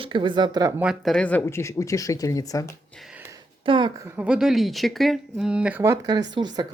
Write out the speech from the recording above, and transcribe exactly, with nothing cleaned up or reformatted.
Ви завтра мать Тереза утіш- утішительниця. Так, водолійчики, м, нехватка ресурсу.